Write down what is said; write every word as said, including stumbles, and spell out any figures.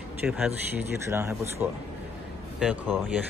这个牌子洗衣机质量还不错，Beko 也是。